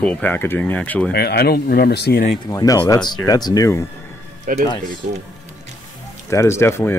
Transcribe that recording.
Cool packaging, actually. I don't remember seeing anything like this last year. That's new. That is pretty cool. That is definitely